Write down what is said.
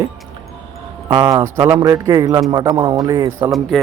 స్థలం రేట్కే ఇల్లు అనమాట. మనం ఓన్లీ స్థలంకే.